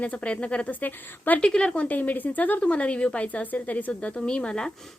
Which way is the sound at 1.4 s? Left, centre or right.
Centre.